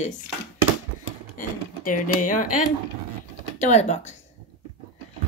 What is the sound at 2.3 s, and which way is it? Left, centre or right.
Speech, left.